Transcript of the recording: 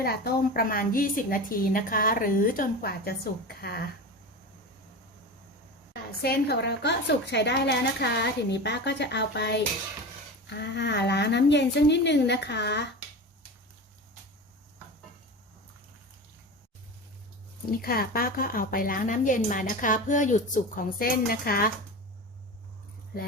เวลาต้มประมาณ 20 นาทีนะคะ หรือจนกว่าจะสุกค่ะ เส้นของเราก็สุกใช้ได้แล้วนะคะ ทีนี้ป้าก็จะเอาไป ล้างน้ำเย็นสักนิดนึงนะคะ นี่ค่ะ ป้าก็เอาไปล้างน้ำเย็นมานะคะ เพื่อหยุดสุกของเส้นนะคะ